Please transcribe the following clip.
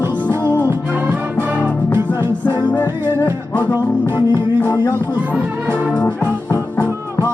Dostum, güzel sevmeyene adam denir mi yaz dostum?